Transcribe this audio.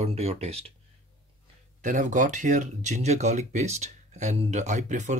To your taste. Then I've got here ginger garlic paste, and I prefer